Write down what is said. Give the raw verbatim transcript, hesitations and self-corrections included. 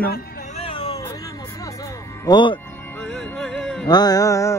No. Oh. Ay, ay, ay.